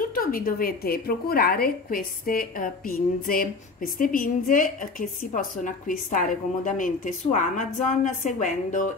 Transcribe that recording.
Vi dovete procurare queste pinze che si possono acquistare comodamente su Amazon seguendo